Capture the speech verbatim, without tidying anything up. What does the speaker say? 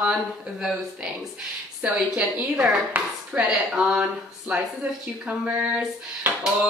On those things. So you can either spread it on slices of cucumbers or